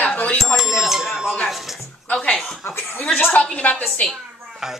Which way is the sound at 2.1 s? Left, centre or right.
Centre.